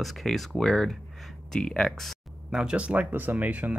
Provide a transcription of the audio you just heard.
K squared dx. Now, just like the summation